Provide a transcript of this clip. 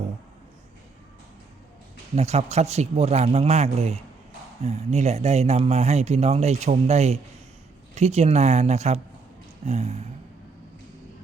ๆนะครับคลาสสิกโบราณมากๆเลย นี่แหละได้นำมาให้พี่น้องได้ชมได้ พิจารณานะครับ